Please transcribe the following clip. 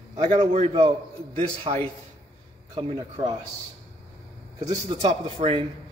I got to worry about this height coming across, because this is the top of the frame.